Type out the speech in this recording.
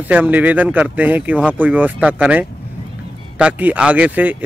से हम निवेदन करते हैं कि वहाँ कोई व्यवस्था करें ताकि आगे से।